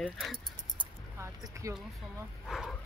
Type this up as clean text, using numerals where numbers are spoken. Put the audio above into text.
Artık yolun sonu.